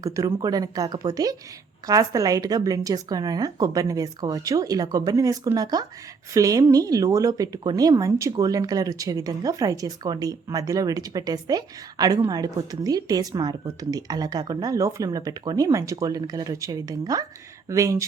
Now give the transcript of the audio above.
తురుముకోవడానికి కాకపోతే కాస్త లైట్గా బ్లెండ్ చేసుకొని అయినా కొబ్బరిని వేసుకోవచ్చు. ఇలా కొబ్బరిని వేసుకున్నాక ఫ్లేమ్ని లోలో పెట్టుకొని మంచి గోల్డెన్ కలర్ వచ్చే విధంగా ఫ్రై చేసుకోండి. మధ్యలో విడిచిపెట్టేస్తే అడుగు మాడిపోతుంది, టేస్ట్ మారిపోతుంది. అలా కాకుండా లో ఫ్లేమ్లో పెట్టుకొని మంచి గోల్డెన్ కలర్ వచ్చే విధంగా వేయించుకోండి.